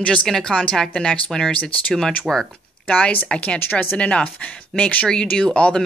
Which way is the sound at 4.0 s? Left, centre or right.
Left.